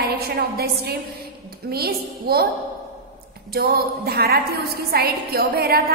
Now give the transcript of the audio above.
Direction of the stream means वो जो धारा थी उसकी साइड क्यों बह रहा था।